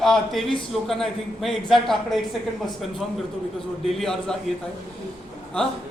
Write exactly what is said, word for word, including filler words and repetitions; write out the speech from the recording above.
तेवीस लोकांना, I think, me exact आकडा एक सेकंड बस कन्फर्म करतो, because daily अर्ज येत आहे. हां.